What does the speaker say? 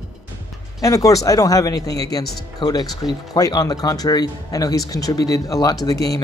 And of course, I don't have anything against Codex Creep, quite on the contrary, I know he's contributed a lot to the game.